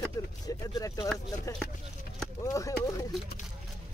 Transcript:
এদের একটা মাছ। ও।